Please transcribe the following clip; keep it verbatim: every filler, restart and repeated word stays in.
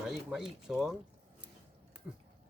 มาอีกมาอีกสอง